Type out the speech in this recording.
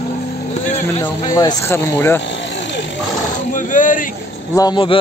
نتمنى الله يسخر المولاه. اللهم بارك. اللهم بارك.